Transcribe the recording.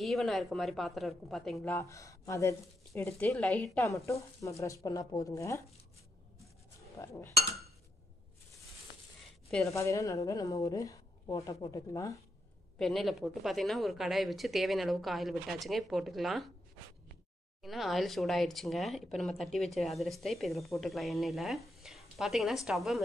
ஈவனாக இருக்க மாதிரி பாத்திரம் இருக்கும் பார்த்தீங்களா, அதை எடுத்து லைட்டாக மட்டும் நம்ம ப்ரஷ் பண்ணால் போதுங்க. பாருங்கள், இப்போ இதில் பார்த்தீங்கன்னா நடுவில் நம்ம ஒரு ஓட்டை போட்டுக்கலாம். இப்போ எண்ணெயில் போட்டு பார்த்தீங்கன்னா ஒரு கடாய் வச்சு தேவையான அளவுக்கு ஆயில் விட்டாச்சுங்க. இப்போ போட்டுக்கலாம். பார்த்தீங்கன்னா ஆயில் சூடாயிடுச்சுங்க. இப்போ நம்ம தட்டி வச்ச அதிரசத்தை இப்போ இதில் போட்டுக்கலாம் எண்ணெயில். பார்த்தீங்கன்னா ஸ்டவ்வை